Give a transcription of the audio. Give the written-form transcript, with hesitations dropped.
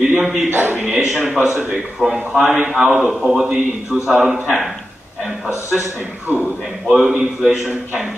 Billion people in Asian Pacific from climbing out of poverty in 2010, and persisting food and oil inflation can